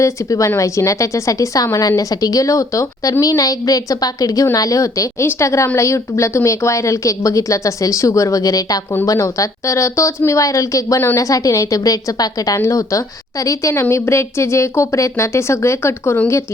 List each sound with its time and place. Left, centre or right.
0.0 s a woman's voice: left